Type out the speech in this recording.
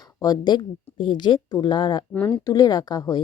অর্ধেক ভেজে মানে তুলে রাখা হয়ে।